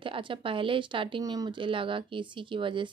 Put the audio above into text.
अच्छा, पहले स्टार्टिंग में मुझे लगा कि इसी की वजह से।